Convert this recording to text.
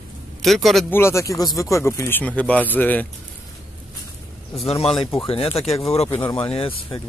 Tylko Red Bulla takiego zwykłego piliśmy chyba z normalnej puchy, nie? Tak jak w Europie normalnie jest, jak